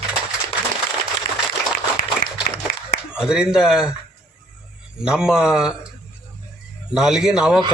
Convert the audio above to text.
ಅದರಿಂದ ನಮ್ಮ ನಾಲಿಗೆ ನಾವು.